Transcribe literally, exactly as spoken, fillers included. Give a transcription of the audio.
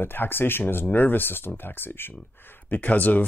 The taxation is nervous system taxation because of